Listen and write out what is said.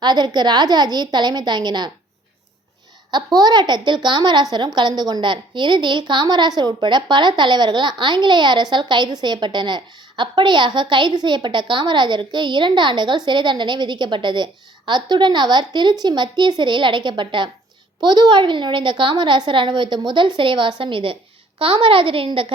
அதற்கு ராஜாஜி தலைமை தாங்கினார். அப்போராட்டத்தில் காமராசரும் கலந்து கொண்டார். இறுதியில் காமராசர் உட்பட பல தலைவர்கள் ஆங்கிலேய அரசால் கைது செய்யப்பட்டனர். அப்படியாக கைது செய்யப்பட்ட காமராஜருக்கு 2 ஆண்டுகள் சிறை தண்டனை விதிக்கப்பட்டது. அத்துடன் அவர் திருச்சி மத்திய சிறையில் அடைக்கப்பட்டார். பொது வாழ்வில் நுழைந்த காமராசர் அனுபவித்த முதல் சிறைவாசம் இது. காமராஜரின் இந்த